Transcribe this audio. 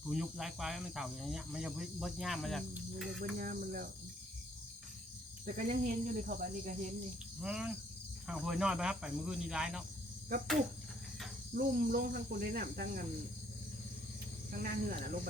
ผู้ยุบหลายกว่ามันเฒ่าอย่างเงี้ย มันจะเบิดยามมันแล้ว มันจะเบิดยามมันแล้ว แต่ก็ยังเห็นอยู่นี่ เข้าไปนี่ก็เห็นนี่ ทางห้วยน้อยไปครับ ไปเมื่อคืนนี้หลายเนาะ กระปุกลุ่มลงทางคนได้น้ำทางอัน ทางหน้าเฮือนน่ะ ลงไ